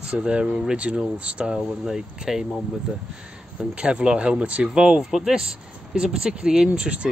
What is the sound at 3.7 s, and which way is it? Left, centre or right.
Speech, right.